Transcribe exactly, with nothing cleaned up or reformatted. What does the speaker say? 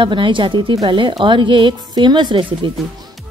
बनाई जाती थी पहले और ये एक फेमस रेसिपी थी।